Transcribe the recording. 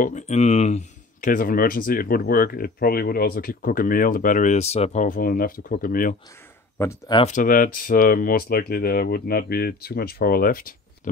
In case of emergency, it would work. It probably would also cook a meal. The battery is powerful enough to cook a meal. But after that, most likely there would not be too much power left.